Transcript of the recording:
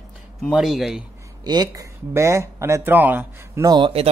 મળી ગઈ. 1, 2 અને 3 નો એ.